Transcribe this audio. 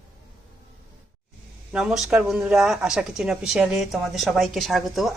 নমস্কার বন্ধুরা, আশা কিচেন অফিসিয়ালে তোমাদের সবাইকে স্বাগত।